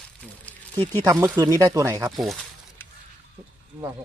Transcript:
ที่ทำเมื่อคืนนี้ได้ตัวไหนครับปู่ ว่า